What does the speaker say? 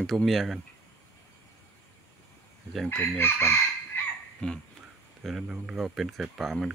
ตัวเมียกัน แย่งตัวเมียกัน ตัวนั้นก็เป็นไก่ป่าเหมือน